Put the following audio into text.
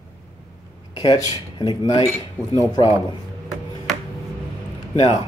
Catch and ignite with no problem. Now,